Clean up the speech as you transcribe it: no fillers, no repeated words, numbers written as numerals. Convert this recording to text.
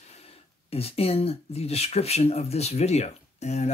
is in the description of this video. And